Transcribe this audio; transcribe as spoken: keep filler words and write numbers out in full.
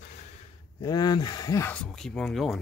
And yeah, so we'll keep on going.